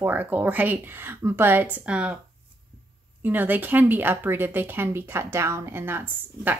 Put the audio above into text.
Right? But, you know, they can be uprooted, they can be cut down, and that